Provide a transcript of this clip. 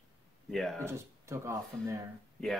Yeah. It just took off from there. Yeah.